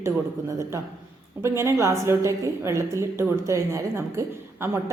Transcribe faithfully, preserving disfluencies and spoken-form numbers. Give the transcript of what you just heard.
ഇട്ട് കൊടുക്കുന്നത് കേട്ടോ. അപ്പോൾ ഇങ്ങനെ ഗ്ലാസ്സിലോട്ടേക്ക് വെള്ളത്തിലിട്ട് കൊടുത്തു കഴിഞ്ഞാൽ നമുക്ക് ആ മുട്ട.